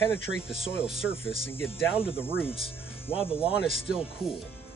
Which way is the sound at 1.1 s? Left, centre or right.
Centre.